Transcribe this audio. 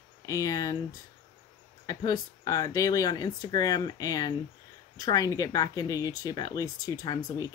And I post daily on Instagram and trying to get back into YouTube at least 2 times a week.